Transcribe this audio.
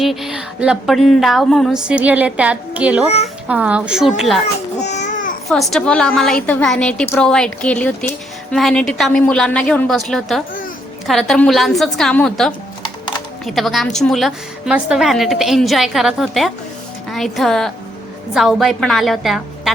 लपंडाव म्हणून सिरियल आहे, त्यात गेलो शूटला. First of all आम्हाला इथं व्हॅनिटी प्रोव्हाइड केली होती. व्हॅनिटीत आम्ही मुलांना घेऊन बसलो होतं. खरं तर मुलांचंच काम होतं. इथं बघा, आमची मुलं मस्त व्हॅनिटीत एन्जॉय करत होत्या. इथं जाऊबाई पण आल्या होत्या.